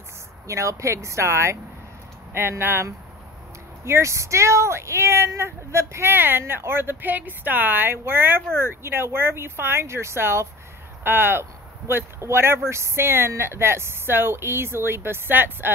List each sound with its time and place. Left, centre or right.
0.5 s speech: right
6.1 s speech: right